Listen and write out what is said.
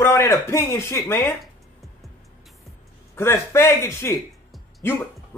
With all that opinion shit, man. Cause that's faggot shit. You.